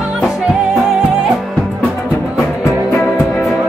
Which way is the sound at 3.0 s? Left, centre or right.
Left.